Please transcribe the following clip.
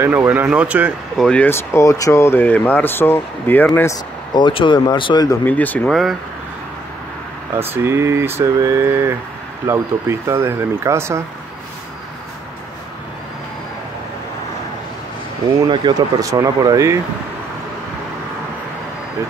Bueno, buenas noches. Hoy es 8 de marzo, viernes 8 de marzo del 2019. Así se ve la autopista desde mi casa. Una que otra persona por ahí.